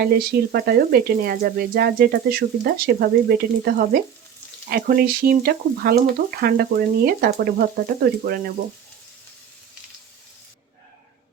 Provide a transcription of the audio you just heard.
চাইলে শিলপাটায়ও বেটে নেওয়া যাবে, যার যেটাতে সুবিধা সেভাবেই বেটে নিতে হবে। এখন এই শিমটা খুব ভালো মতো ঠান্ডা করে নিয়ে তারপরে ভর্তাটা তৈরি করে নেব।